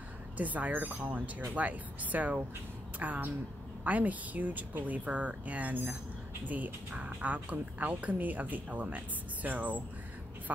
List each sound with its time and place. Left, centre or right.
0.4 s a woman's voice: right